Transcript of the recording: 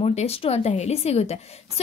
Amount ಎಷ್ಟು ಅಂತ ಹೇಳಿ ಸಿಗುತ್ತೆ. ಸೊ